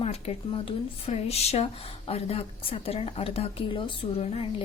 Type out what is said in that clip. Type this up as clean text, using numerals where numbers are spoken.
मार्केटमधून फ्रेश साधारण अर्धा किलो सुरण आणले.